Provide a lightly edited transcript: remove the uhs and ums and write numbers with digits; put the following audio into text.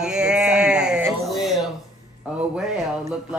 Yes. Oh well. Oh well. Look like.